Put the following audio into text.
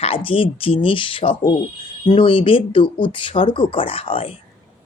সাজের জিনিস সহ নৈবেদ্য উৎসর্গ করা হয়।